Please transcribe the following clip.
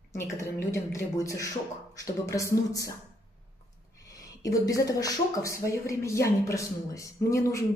Некоторым людям требуется шок, чтобы проснуться. И вот без этого шока в свое время я не проснулась. Мне нужен